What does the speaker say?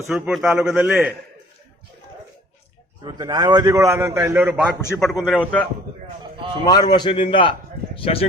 ಸುರಪುರ ತಾಲೂಕದಲ್ಲಿ ಇವತ್ತು ನ್ಯಾಯವಾದಿಗಳು ಆದಂತ ಎಲ್ಲರೂ ಬಹಳ ಖುಷಿ ಪಡ್ಕೊಂಡ್ರೆ. ಇವತ್ತು ಸುಮಾರು ವರ್ಷದಿಂದ ಸೆಷನ್.